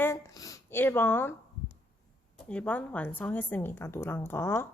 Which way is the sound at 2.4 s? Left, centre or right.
Centre.